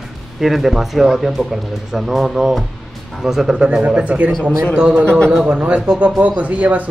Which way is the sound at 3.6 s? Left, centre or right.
Right.